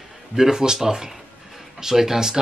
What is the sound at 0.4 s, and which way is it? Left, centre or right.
Speech, centre.